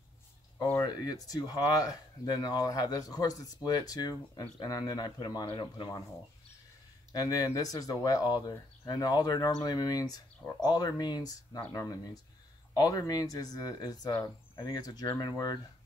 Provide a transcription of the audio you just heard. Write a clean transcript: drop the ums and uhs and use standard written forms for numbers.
Or it gets too hot, then I'll have this. Of course, it's split too, and then I put them on. I don't put them on whole. And then this is the wet alder. And the alder normally means, or alder means, not normally means, alder means is I think it's a German word.